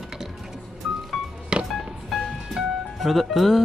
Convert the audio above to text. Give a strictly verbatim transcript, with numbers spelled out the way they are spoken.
Where the